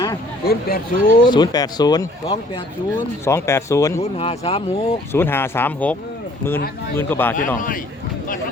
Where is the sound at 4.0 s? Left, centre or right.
Left.